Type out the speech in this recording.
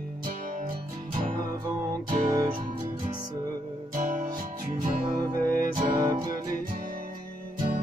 Avant que je naisse, tu m'avais appelé.